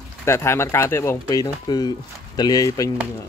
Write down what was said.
តែថែមអត់កើតទេបងពីរហ្នឹងគឺតលាយពេញ។